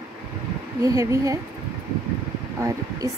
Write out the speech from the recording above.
ये हैवी है और इस।